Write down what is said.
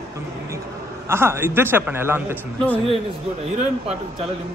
ఆహా, ఇద్దరు చెప్పండి ఎలా అనిపించింది? No, heroine is good. Heroine part చాలా.